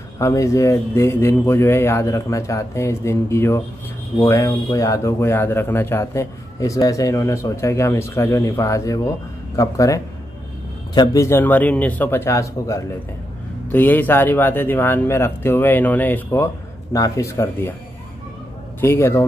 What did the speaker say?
हम इस दिन को जो है याद रखना चाहते हैं, इस दिन की जो वो है उनको यादों को याद रखना चाहते हैं। इस वजह से इन्होंने सोचा कि हम इसका जो निफाज है वो कब करें, 26 जनवरी 1950 को कर लेते हैं। तो यही सारी बातें ध्यान में रखते हुए इन्होंने इसको नाफिज कर दिया, ठीक है। तो।